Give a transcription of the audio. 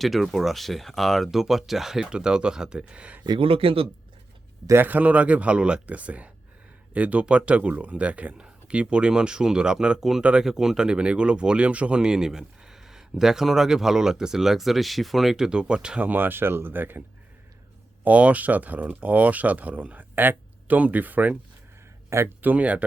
শেডের উপর আসে। আর দোপাট্টা একটু দাও তো হাতে। এগুলো কিন্তু দেখানোর আগে ভালো লাগতেছে। এই দোপাট্টাগুলো দেখেন কি পরিমাণ সুন্দর। আপনারা কোনটা রেখে কোনটা নেবেন, এগুলো ভলিউম সহ নিয়ে নেবেন। দেখানোর আগে ভালো লাগতেছে। লাক্সারি শিফনের একটি দোপাট্টা, মাশাআল্লাহ, দেখেন অসাধারণ, অসাধারণ, একদম ডিফারেন্ট, একদমই।